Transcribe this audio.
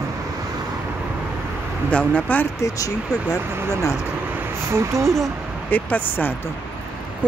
Da una parte e cinque guardano da un'altra. Futuro e passato.